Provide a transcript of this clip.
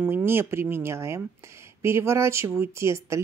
Мы не применяем. Переворачиваю тесто.